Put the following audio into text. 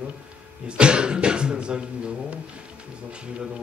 Niestety tekst ten zaginął, to znaczy nie wiadomo.